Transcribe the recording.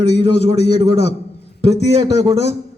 ఈరోజు కూడా ఈ ఏడు కూడా ప్రతి ఏటా కూడా.